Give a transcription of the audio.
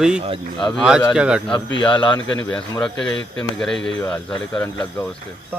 आज क्या घटना? अब भी हाल आन के नहीं भैंस मुरक के गई, इतने में गिराई गई, हाल साले करंट लग गया उसके।